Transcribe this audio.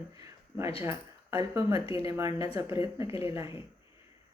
माझ्या अल्पमतीने मांडण्याचा प्रयत्न केलेला आहे.